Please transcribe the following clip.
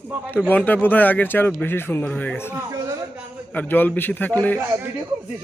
তো বনটা বোধহয় আগের চেয়ে আরও বেশি সুন্দর হয়ে গেছে, আর জল বেশি থাকলে।